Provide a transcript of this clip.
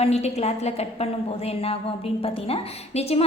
பண்ணிவிட்டு கிளாத்தில் கட் பண்ணும்போது என்ன ஆகும் அப்படின்னு பார்த்தீங்கன்னா நிச்சயமாக.